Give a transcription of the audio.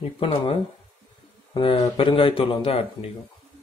இப்போ நம்ம அந்த பெருங்காயத்தூளை வந்து ஆட் பண்ணிக்குவோம்.